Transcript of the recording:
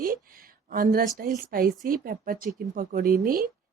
Andhra style spicy pepper chicken పకోడీని.